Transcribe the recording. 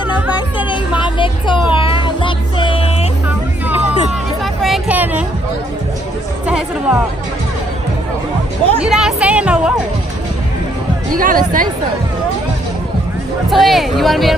University, my mentor, Alexis. How are y'all? It's my friend Kevin. Say hey to the vlog. You're not saying no word. You gotta say something. Twin, you wanna be in